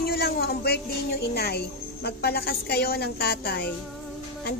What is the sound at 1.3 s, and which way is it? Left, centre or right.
Speech, left.